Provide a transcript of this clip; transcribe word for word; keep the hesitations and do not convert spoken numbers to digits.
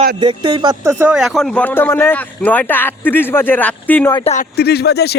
দেখতেই পাচ্তেছো এখন বর্তমানে নয়টা আটত্রিশ বাজে, রাত্রি নয়টা আটত্রিশ বাজে।